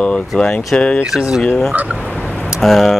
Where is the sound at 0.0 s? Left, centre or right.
Centre.